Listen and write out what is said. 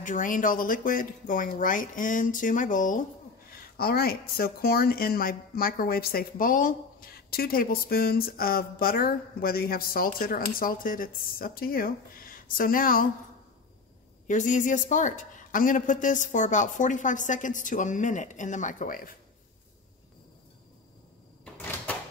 Drained all the liquid, going right into my bowl. All right, so corn in my microwave safe bowl, 2 tablespoons of butter, whether you have salted or unsalted, it's up to you. So now, here's the easiest part. I'm going to put this for about 45 seconds to a minute in the microwave.